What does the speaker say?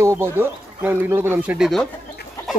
ಹೋಗ್ಬೋದು. ನಾವು ನೀವು ನೋಡ್ಬೋದು ನಮ್ಮ ಶೆಡ್ ಇದು.